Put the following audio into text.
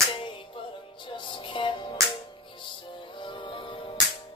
Day, but I just can't make a sound.